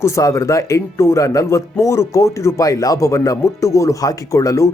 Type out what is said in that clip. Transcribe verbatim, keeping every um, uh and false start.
ಸಾವಿರದ ಎಂಟುನೂರ ನಲವತ್ಮೂರು ಕೋಟಿ ರೂಪಾಯಿ ಲಾಭವನ್ನ ಮುಟ್ಟುಗೋಲು ಹಾಕಿಕೊಳ್ಳಲು.